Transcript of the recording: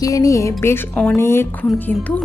নিয়ে বেশ অনেকক্ষণ কিন্তু।